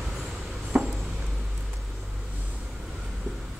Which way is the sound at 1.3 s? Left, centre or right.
Centre.